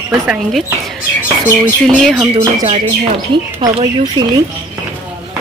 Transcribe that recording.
वापस आएंगे। सो इसीलिए हम दोनों जा रहे हैं अभी। How are you feeling?